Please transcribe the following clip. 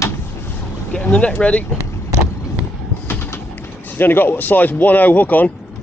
Getting the net ready. She's only got what size 1/0 hook on.